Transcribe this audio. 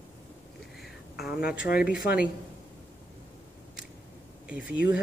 I'm not trying to be funny. If you have